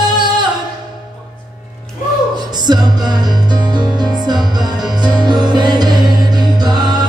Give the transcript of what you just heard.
Somebody, somebody, somebody, anybody.